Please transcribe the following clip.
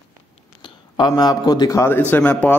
अब मैं आपको दिखा, इसे मैं पास।